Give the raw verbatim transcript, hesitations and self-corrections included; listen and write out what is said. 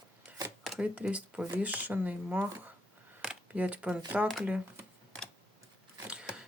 Хитрість, повішений, маг, п'ять пентаклів.